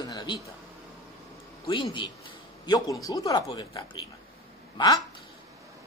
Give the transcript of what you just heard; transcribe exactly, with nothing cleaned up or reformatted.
Nella vita. Quindi io ho conosciuto la povertà prima, ma